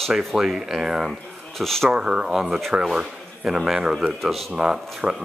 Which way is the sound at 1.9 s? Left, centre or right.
Centre.